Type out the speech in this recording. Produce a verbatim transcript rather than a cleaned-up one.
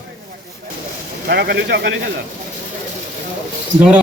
Sir, ఒక నిమిషం, ఒక నిమిషం సార్. గౌరవ.